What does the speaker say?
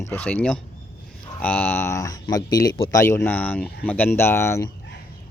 Po sa inyo. Magpili po tayo ng magandang